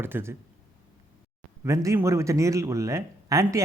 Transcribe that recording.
வெந்தயம் ஊற வைத்த நீரில் உள்ள ஆன்டி